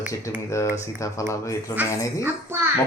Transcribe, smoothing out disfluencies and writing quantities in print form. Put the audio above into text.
చెట్టు మీద సీతాఫలాలు ఎట్లున్నాయి అనేది.